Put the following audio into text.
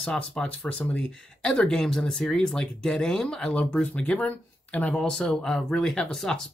Soft spots for some of the other games in the series, like Dead Aim. I love Bruce McGivern, and I've also really have a soft